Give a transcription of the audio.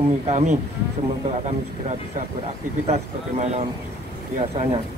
Kami semoga kami segera bisa beraktivitas sebagaimana biasanya.